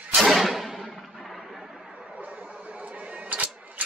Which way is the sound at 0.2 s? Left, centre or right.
Centre.